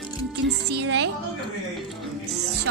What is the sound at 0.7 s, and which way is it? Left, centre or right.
Music, right.